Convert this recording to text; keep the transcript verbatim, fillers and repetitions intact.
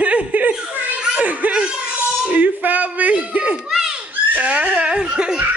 You found me. Uh-huh.